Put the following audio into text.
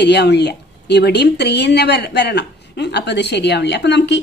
ശരിയാവണില്ല. ഇവിടെയും 3 തന്നെ വരണം. അപ്പൊ ഇത് ശരിയാവണില്ല. അപ്പൊ നമുക്ക്